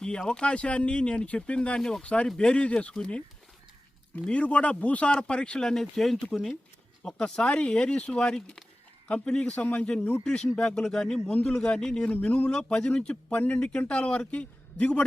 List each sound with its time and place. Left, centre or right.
0.0 s speech: centre
7.4 s speech: left